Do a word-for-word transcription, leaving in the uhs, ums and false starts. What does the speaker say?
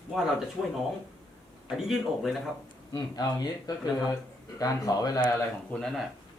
ว่าเราจะช่วยน้อง อันนี้ยื่นอกเลยนะครับ อืมเอาอย่างนี้ก็คือ นะครับ การขอเวลาอะไรของคุณนั้นน่ะ